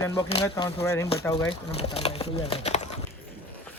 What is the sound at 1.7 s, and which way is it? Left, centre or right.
Speech, left.